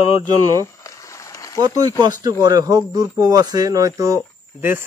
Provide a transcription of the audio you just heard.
জন্য কতই কষ্ট করে, হোক দূর প্রবাসে নয়তো দেশে।